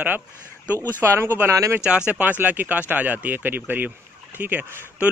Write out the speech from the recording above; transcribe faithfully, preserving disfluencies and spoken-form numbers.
आप, तो उस फार्म को बनाने में चार से पाँच लाख की कास्ट आ जाती है करीब करीब, ठीक है। तो।